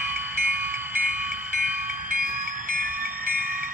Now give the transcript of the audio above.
(no speech)